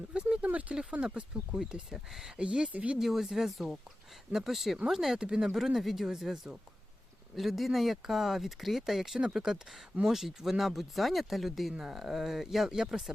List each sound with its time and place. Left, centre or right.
0.1 s a sound: right
0.9 s speech: right; by 2.3 s centre
2.3 s speech: right
2.7 s speech: right
3.0 s speech: centre